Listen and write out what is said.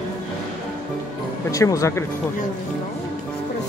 Почему закрыт вход? Я не знаю.